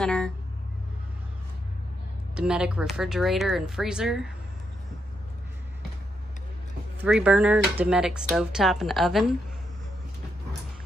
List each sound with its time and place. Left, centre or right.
0.0 s speech: centre
2.3 s speech: centre
7.1 s speech: centre